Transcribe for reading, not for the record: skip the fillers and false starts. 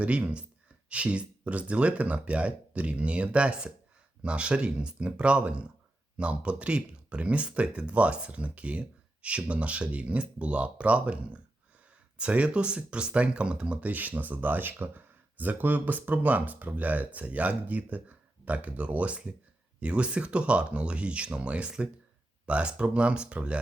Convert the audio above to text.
Рівність 6 розділити на 5 дорівнює 10. Наша рівність неправильна. Нам потрібно перемістити два сірники, щоб наша рівність була правильною. Це є досить простенька математична задачка, з якою без проблем справляються як діти, так і дорослі. І усі, хто гарно логічно мислить, без проблем справляється.